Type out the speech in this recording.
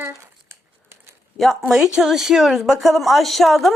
Yapmaya çalışıyoruz. Bakalım aşağıda mı?